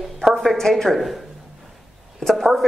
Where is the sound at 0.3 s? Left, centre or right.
Centre.